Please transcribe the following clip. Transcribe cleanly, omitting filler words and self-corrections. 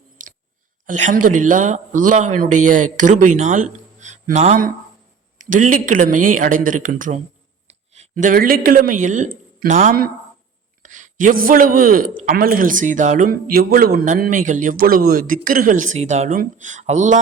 அல்ஹம்துலில்லாஹ், அல்லாஹ்வினுடைய கிருபையினால் நாம் வெள்ளிக்கிழமையை அடைந்திருக்கின்றோம். இந்த வெள்ளிக்கிழமையில் நாம் எவ்வளவு அமல்கள் செய்தாலும், எவ்வளவு நன்மைகள், எவ்வளவு திக்ருகள் செய்தாலும் அல்லாஹ்.